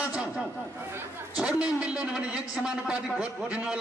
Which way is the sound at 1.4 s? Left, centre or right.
Centre.